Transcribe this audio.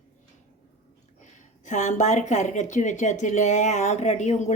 Sambar Karachchi வச்சதுல already.